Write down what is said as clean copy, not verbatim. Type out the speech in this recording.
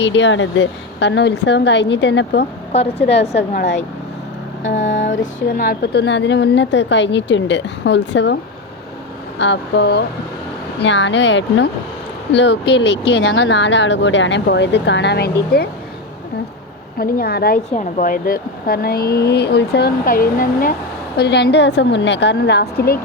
Video ആണിത്. കാരണം ഉത്സവം കഴിഞ്ഞിട്ട് തന്നെ ഇപ്പോൾ കുറച്ച് ദിവസങ്ങളായി. വൃശ്ചികം 41 അതിന് മുന്നത്തെ കഴിഞ്ഞിട്ടുണ്ട് ഉത്സവം. അപ്പോൾ ഞാനും ഏട്ടനും ലോക്കിയും ലക്കിയും ഞങ്ങൾ നാലാൾ കൂടെയാണ് പോയത് കാണാൻ വേണ്ടിയിട്ട്. ഒരു ഞായറാഴ്ചയാണ് പോയത്. കാരണം ഈ ഉത്സവം കഴിയുന്നതിന് ഒരു 2 ദിവസം മുന്നേ, കാരണം ലാസ്റ്റിലേക്ക്.